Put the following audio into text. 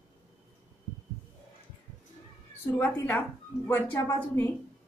सुरुवातीला वरच्या बाजूने.